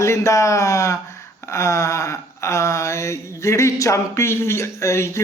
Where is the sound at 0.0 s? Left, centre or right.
Left.